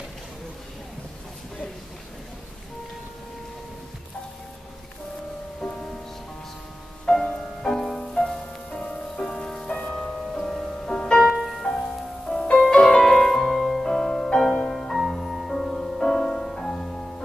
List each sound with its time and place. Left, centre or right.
7.2 s music: centre
11.3 s music: centre
13.9 s music: centre